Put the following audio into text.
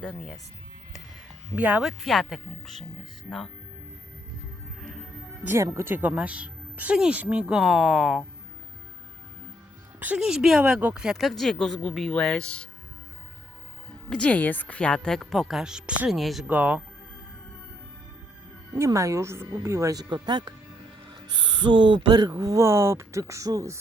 Jeden jest. Biały kwiatek mi przynieś, no. Gdzie go masz? Przynieś mi go. Przynieś białego kwiatka. Gdzie go zgubiłeś? Gdzie jest kwiatek? Pokaż, przynieś go. Nie ma już, zgubiłeś go, tak? Super chłopczyk.